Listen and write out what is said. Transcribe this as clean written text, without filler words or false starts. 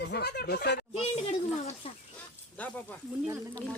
కడుగుమా వరుస.